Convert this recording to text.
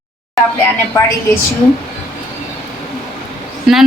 આપણે આને પાડી લઈશું. ના.